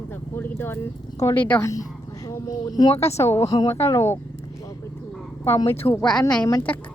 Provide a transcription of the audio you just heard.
แต่โคลิดอน โคลิดอน ฮอร์โมน หัวกะโสหัวกะโหลก บอกไปถูก บอกไม่ถูกว่าอันไหนมันจะ